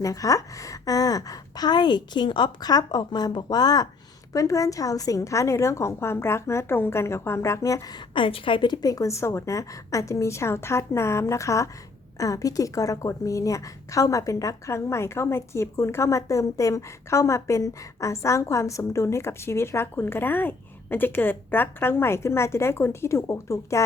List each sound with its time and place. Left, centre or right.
0.0 s a woman's voice: left
4.3 s a woman's voice: left
8.1 s a woman's voice: left